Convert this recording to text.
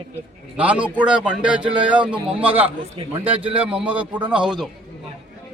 ನಾನು ಕೂಡ ಮಂಡ್ಯ ಜಿಲ್ಲೆಯ ಒಂದು ಮೊಮ್ಮಗ, ಮಂಡ್ಯ ಜಿಲ್ಲೆಯ ಮೊಮ್ಮಗ ಕೂಡ ಹೌದು.